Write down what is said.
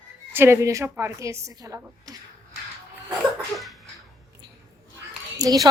ছেলেপিলে সব পার্কে এসছে খেলা করতে। দেখি।